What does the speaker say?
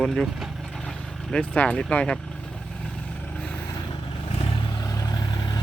นอยู่ ได้สานิดหน่อยครับ